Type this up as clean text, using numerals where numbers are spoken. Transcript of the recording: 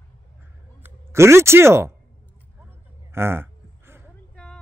그렇지요. 아.